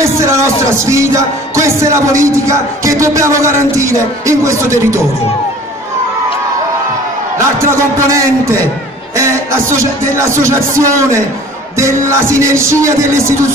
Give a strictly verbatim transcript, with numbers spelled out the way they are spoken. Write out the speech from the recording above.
Questa è la nostra sfida, questa è la politica che dobbiamo garantire in questo territorio. L'altra componente è dell'associazione, della sinergia delle istituzioni.